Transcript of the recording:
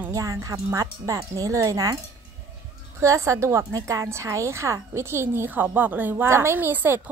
ยางค่ะมัดแบบนี้เลยนะ เพื่อสะดวกในการใช้ค่ะ วิธีนี้ขอบอกเลยว่าจะไม่มีเศษ